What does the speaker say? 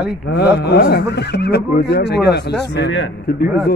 Ular ko'rsangiz bir kino ko'rgandek bo'lasizda. Televizor.